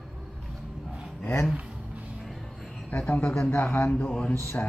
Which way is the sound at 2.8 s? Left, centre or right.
Left.